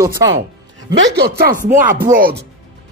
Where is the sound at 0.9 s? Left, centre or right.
Right.